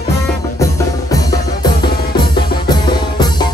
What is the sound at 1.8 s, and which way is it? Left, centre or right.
Music, centre.